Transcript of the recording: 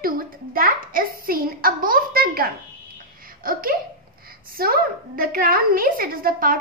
Tooth that is seen above the gum. Okay, so the crown means it is the part